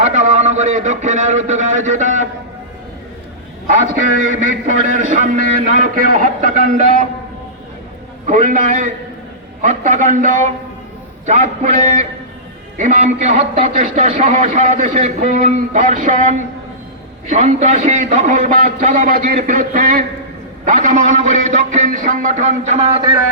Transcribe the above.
ঢাকা মহানগরী দক্ষিণের উদ্যোগে আয়োজিত আজকে এই মিটফোর্ডের সামনে নারকীয় হত্যাকাণ্ড, খুলনায় হত্যাকাণ্ড, চাঁদপুরে ইমামকে হত্যা চেষ্টা সহ সারা দেশে খুন, ধর্ষণ, সন্ত্রাসী, দখলবাজ, চাঁদাবাজির বিরুদ্ধে ঢাকা মহানগরী দক্ষিণ সংগঠন জামাতের।